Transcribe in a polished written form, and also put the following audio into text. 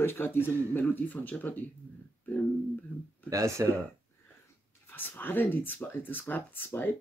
Ich gerade diese Melodie von Jeopardy. Bim, bim, bim. Ja, ist ja. Was war denn die zwei? Es gab zwei.